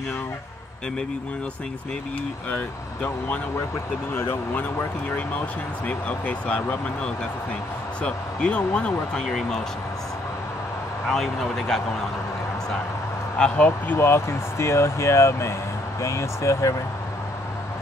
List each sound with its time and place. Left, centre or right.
2.5 s speech: centre
4.1 s speech: left
4.6 s speech: left; by 9.6 s centre
11.1 s speech: centre
13.7 s speech: left